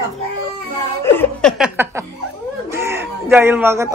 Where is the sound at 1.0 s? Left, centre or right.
Centre.